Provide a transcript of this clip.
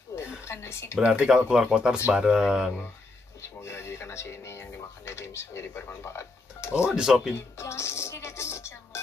Makan nasi. Berarti kalau keluar kota harus bareng. Semoga jadikan nasi ini yang dimakan jadi bisa menjadi bermanfaat. Oh, disuapin. Jangan tidak datang.